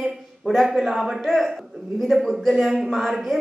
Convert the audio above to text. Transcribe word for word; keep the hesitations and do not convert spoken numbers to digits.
ගොඩක් වෙලාවට විවිධ පුද්ගලයන් මාර්ගයේ.